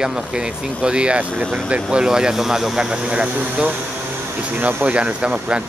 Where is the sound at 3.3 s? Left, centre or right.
Right.